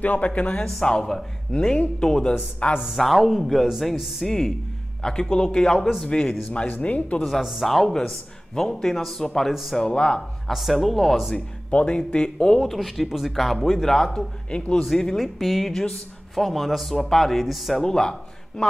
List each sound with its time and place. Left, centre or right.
0.0 s speech: left
0.7 s speech: centre
2.6 s speech: left
3.0 s speech: centre; by 7.2 s left
7.2 s speech: centre
9.5 s speech: centre
9.8 s speech: centre
10.5 s speech: centre
11.3 s speech: left; by 15.7 s centre
15.7 s speech: centre
16.3 s speech: centre
17.7 s speech: centre